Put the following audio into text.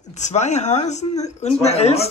Zwei Hasen und eine Elster.